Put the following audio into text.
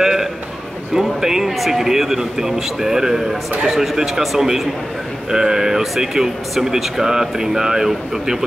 Não tem segredo, não tem mistério, é só questão de dedicação mesmo. Eu sei que se eu me dedicar a treinar, eu tenho